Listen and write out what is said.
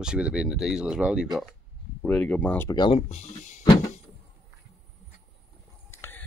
Obviously, with it being the diesel as well, you've got really good miles per gallon.